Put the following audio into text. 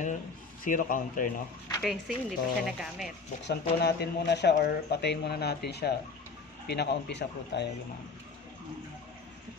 Zero counter, no? Okay, see, hindi pa siya nagamit. Buksan po natin muna siya or patayin muna natin siya. Pinakaumpisa po tayo gumamit.